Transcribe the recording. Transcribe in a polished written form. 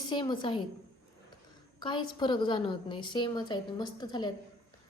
सेमच आहेत, काहीच फरक जाणवत नाही, सेमच आहेत, मस्त झाल्यात.